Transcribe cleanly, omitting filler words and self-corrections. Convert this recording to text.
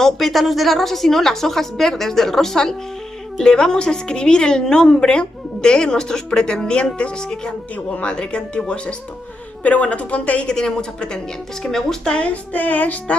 No pétalos de la rosa, sino las hojas verdes del rosal. Le vamos a escribir el nombre de nuestros pretendientes. Es que qué antiguo, madre, qué antiguo es esto. Pero bueno, tú ponte ahí que tiene muchos pretendientes. Que me gusta este, esta.